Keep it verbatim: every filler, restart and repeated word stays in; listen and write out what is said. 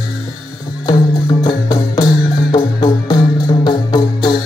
(no speech)